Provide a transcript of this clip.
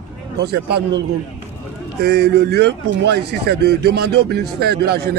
Donc ce n'est pas notre rôle. Et le lieu pour moi ici, c'est de demander au ministère de la Jeunesse.